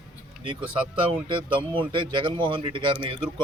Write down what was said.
నీకు సత్తా ఉంటే, దమ్ము ఉంటే జగన్మోహన్ రెడ్డి గారిని ఎదుర్కో.